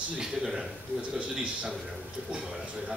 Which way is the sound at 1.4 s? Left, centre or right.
Right.